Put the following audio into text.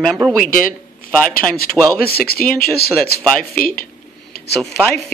Remember, we did 5 times 12 is 60 inches, so that's 5 feet. So 5